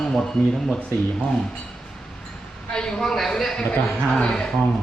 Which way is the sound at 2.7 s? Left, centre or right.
Centre.